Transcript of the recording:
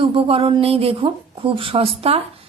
উপকরণ নেই দেখুন, খুব সস্তা।